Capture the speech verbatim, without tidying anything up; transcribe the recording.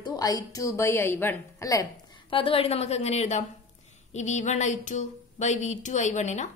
To I two by I one അല്ലേ? അപ്പൊ അതുവഴി നമുക്ക് എങ്ങനെ എഴുതാം? ഈ V one I two by V two I വണ്ണിന്.